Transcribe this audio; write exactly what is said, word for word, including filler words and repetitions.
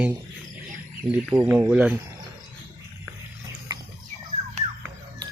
Hindi po umuulan.